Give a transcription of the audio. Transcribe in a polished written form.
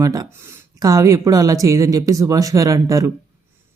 కావ్య ఎప్పుడు అలా చేయదని చెప్పి సుభాష్ గారు అంటారు.